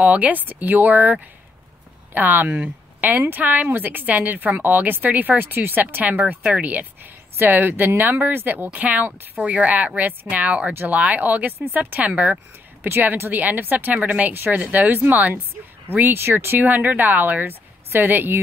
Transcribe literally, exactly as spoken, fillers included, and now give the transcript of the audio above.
August, your um, end time was extended from August thirty-first to September thirtieth. So the numbers that will count for your at-risk now are July, August, and September, but you have until the end of September to make sure that those months reach your two hundred dollars so that you